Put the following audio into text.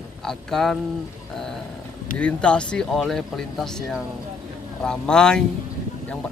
Akan dilintasi oleh pelintas yang ramai, yang.